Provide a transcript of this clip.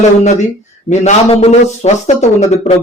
ఉన్నది, మీ నామములో స్వస్థత ఉన్నది ప్రభు.